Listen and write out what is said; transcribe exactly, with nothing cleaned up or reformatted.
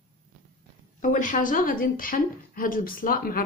أول حاجة غادي نطحن هاد البصله مع.